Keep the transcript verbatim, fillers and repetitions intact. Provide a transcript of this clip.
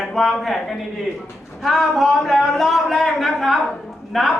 วางแผนกันดีๆ ถ้าพร้อมแล้วรอบแรกนะครับ นับ